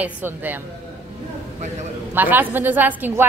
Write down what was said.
On them. My husband is asking why.